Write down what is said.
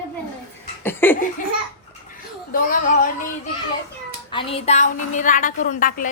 दोघा भावांनी जिंकले आणि इथं आवनीनी राडा करून टाकलाय.